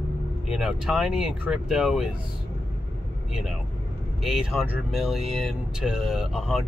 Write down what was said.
You know, tiny in crypto is, you know, 800 million to 100